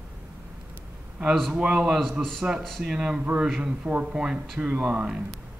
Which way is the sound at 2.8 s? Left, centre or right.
Centre.